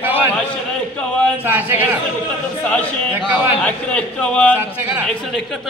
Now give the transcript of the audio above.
551, 600 करा. 61 71 600 51. 11 51 700 करा. 61 71.